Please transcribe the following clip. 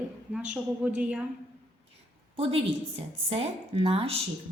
Нашого водія. Подивіться, це наші.